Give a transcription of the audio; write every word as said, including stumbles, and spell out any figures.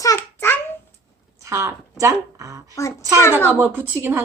찻잔? 차잔? 아, 어, 차에다가 뭘 붙이긴.